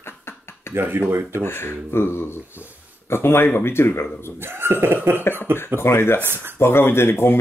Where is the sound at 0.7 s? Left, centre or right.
Right.